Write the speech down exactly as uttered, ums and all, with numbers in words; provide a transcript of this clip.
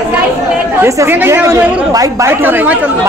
Yes yes, bike bike हो रही।